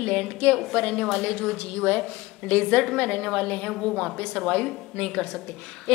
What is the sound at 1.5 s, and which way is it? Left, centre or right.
A woman's voice, left.